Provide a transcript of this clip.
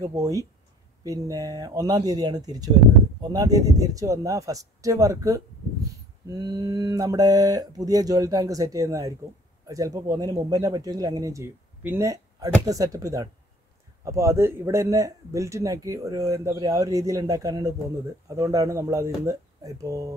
പോയി പിന്നെ 1-ാം തീയതിയാണ് തിരിച്ചു വരുന്നത്. 1-ാം തീയതി തിരിച്ചു വന്നാൽ ഫസ്റ്റ് വർക്ക് നമ്മുടെ പുതിയ jewel tank set ചെയ്യുന്നതായിരിക്കും. അത് ചിലപ്പോൾ പോകുന്നതിന് മുമ്പ് തന്നെ പറ്റുമെങ്കിൽ അങ്ങനെയും ചെയ്യും. പിന്നെ അടുത്ത സെറ്റപ്പ് ഇതാണ്. അപ്പോൾ അത് ഇവിടെ തന്നെ ബിൽറ്റിനാക്കി ഒരു എന്താ പറയുക ആ ഒരു രീതിയിൽ ഉണ്ടാക്കാനാണ് പോകുന്നത്. അതുകൊണ്ടാണ് നമ്മളത് ഇന്ന് ഇപ്പോൾ.